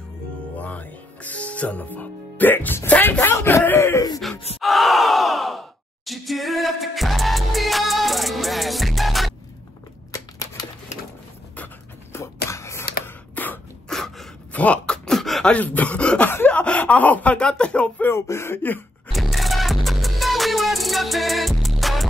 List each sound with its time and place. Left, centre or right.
0.6 s music: left
3.0 s speech: left
4.2 s a sound: centre
12.1 s a sound: left
13.3 s sneeze: left
13.8 s gasp: centre
14.5 s a sound: left
15.0 s beatboxing: centre
15.4 s a sound: left
16.4 s speech: left
18.0 s speech: left
19.1 s music: centre